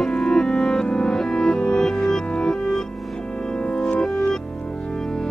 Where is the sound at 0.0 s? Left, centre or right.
Centre.